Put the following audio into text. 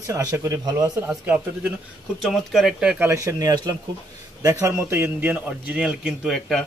আশা করি ভালো আছেন। আজকে আপনাদের জন্য খুব চমৎকার একটা কালেকশন নিয়ে আসলাম, খুব দেখার মতো ইন্ডিয়ান অরিজিনাল কিন্তু একটা।